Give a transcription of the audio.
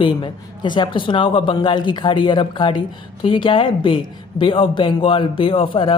बे में। जैसे आपने सुना होगा बंगाल की खाड़ी, अरब खाड़ी, तो ये क्या है? Bay, Bay of Bengal, Bay of Arab.